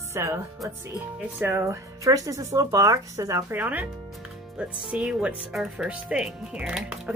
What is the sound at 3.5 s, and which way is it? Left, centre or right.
Speech, right.